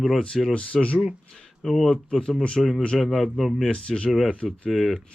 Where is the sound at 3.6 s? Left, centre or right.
Centre.